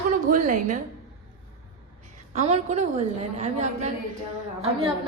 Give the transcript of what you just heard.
কোনো ভুল নাই না, আমার কোনো ভুল নাই। আমি আপনার।